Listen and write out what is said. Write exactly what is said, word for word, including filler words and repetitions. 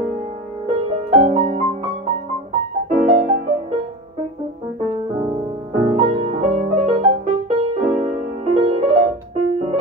(no speech)